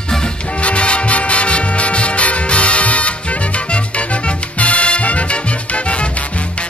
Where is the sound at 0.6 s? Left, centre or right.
Left.